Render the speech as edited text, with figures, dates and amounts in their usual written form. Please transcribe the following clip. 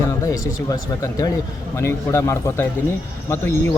ಏನದ ಯಶಸ್ವಿಗೊಳಿಸ್ಬೇಕಂತೇಳಿ ಮನವಿ ಕೂಡ ಮಾಡ್ಕೋತಾ ಇದ್ದೀನಿ. ಮತ್ತು ಈ.